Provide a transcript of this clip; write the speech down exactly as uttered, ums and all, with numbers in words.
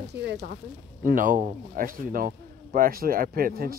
To you guys often? No, actually no. But actually, I pay attention.